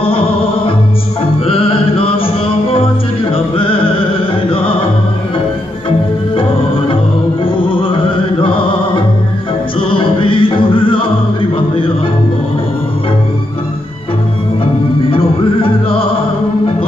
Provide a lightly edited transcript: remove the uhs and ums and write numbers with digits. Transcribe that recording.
En azabache de una pena, a la buena, yo vi tus lágrimas de amor, un vino blanco.